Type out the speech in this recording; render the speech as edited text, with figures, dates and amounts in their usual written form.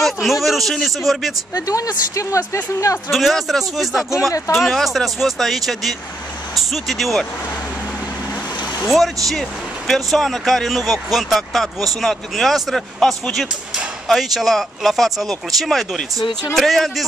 Nu vă rușine să vorbiți? Dar de unde să știm noi? Spuneți dumneavoastră. Dumneavoastră ați fost acum, dumneavoastră ați fost aici de sute de ori. Orice persoană care nu v-a contactat, v-a sunat pe dumneavoastră, ați fugit aici la fața locului. Ce mai doriți? 3 ani de